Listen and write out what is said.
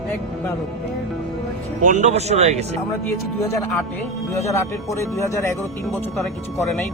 15 বছর হয়ে গেছে। আমরা দিয়েছি 2008-এ, 2008-এর পরে 2011 3 বছর তারা কিছু করে নাই।